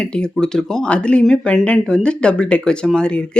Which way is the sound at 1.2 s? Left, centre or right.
Centre.